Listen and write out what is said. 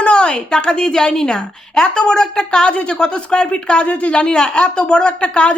নয় টাকা দিয়ে যায়নি না। এত বড় একটা কাজ হয়েছে, কত স্কোয়ার ফিট কাজ হয়েছে জানি না, এত বড় একটা কাজ।